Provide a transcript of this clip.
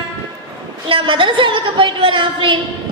நான் மதரசாவுக்கு போயிட்டு வரேன் ஆஃப்ரீன்.